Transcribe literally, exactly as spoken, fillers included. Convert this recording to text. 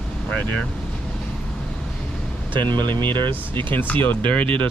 Right there, ten millimeters. You can see how dirty the